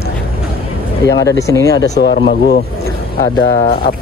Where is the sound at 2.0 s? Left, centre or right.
Left.